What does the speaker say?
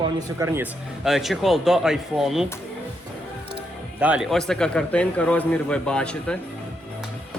Повністю карніз. Чехол до айфону. Далі, ось така картинка, розмір ви бачите.